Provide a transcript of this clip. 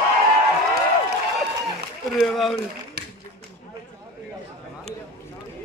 अरे बापरे.